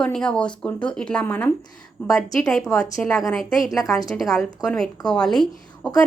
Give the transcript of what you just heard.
కొన్నిగా పోసుకుంటూ ఇట్లా మనం బజ్జీ టైప్ వచ్చేలాగానైతే ఇట్లా కాన్స్టెంట్గా కలుపుకొని పెట్టుకోవాలి. ఒక